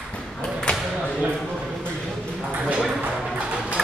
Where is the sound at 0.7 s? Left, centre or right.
Left.